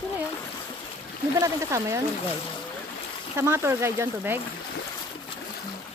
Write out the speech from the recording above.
Sino yun? Hindi ba natin kasama yun? Tour guide. Sa mga tour guide yun, tubig?